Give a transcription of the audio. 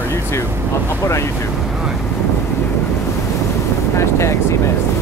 YouTube. I'll put it on YouTube. All right. Hashtag CMiz.